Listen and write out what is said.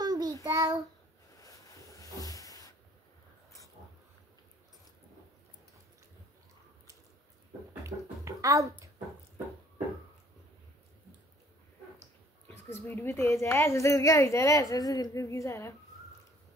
Out. इसकी speed भी तेज है, ऐसे ऐसे करके आई जा रहा है, ऐसे ऐसे करके सारा।